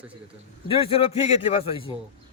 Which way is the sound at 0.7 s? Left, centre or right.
Left.